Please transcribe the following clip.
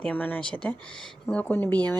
అనేసి అయితే ఇంకా కొన్ని బియ్యం.